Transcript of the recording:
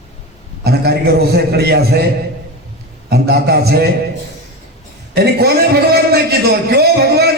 અને કારીગરો છે, કડિયા છે અને દાતા છે. એની કોને ભગવાનને કીધો? કયો ભગવાન?